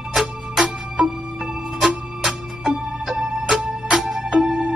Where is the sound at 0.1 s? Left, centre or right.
Centre.